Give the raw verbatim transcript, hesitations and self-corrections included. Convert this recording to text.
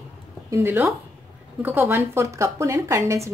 ఇందులో ఇంకొక one fourth cup నేను కండెన్స్డ్.